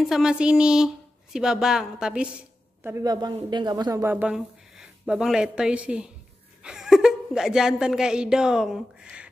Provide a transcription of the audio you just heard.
Sama si ini, si Babang, tapi Babang dia nggak mau sama Babang. Babang letoy sih. Nggak jantan kayak Idong.